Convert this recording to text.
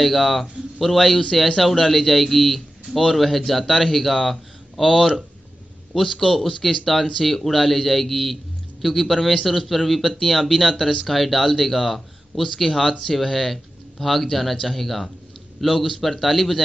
जाएगा। पुरवाई उसे ऐसा उड़ा ले जाएगी और वह जाता रहेगा और उसको उसके स्थान से उड़ा ले जाएगी, क्योंकि परमेश्वर उस पर विपत्तियां बिना तरस खाए डाल देगा। उसके हाथ से वह भाग जाना चाहेगा। लोग उस पर ताली बजाएं।